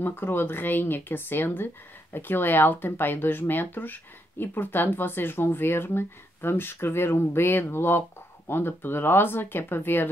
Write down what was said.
Uma coroa de rainha que acende, aquilo é alto, tem para aí 2 metros, e portanto vocês vão ver-me. Vamos escrever um B de bloco Onda Poderosa, que é para ver.